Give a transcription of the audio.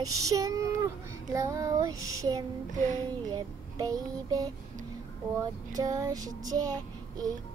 陷入了危险边缘，baby，我的世界已。